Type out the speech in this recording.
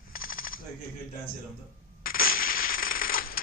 खै खै खै, डान्स हेरौँ त।